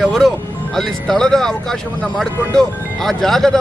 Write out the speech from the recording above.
ಅವರು ಅಲ್ಲಿ ಸ್ಥಳದ ಅವಕಾಶವನ್ನು ಮಾಡಿಕೊಂಡು ಆ ಜಾಗದ.